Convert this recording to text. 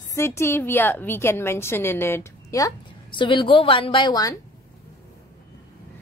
City we can mention in it. Yeah. So we'll go one by one.